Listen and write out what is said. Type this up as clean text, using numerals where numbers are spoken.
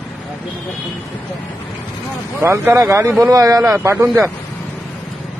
Call करा, गाडी बोलवा, याला पाठवून द्या.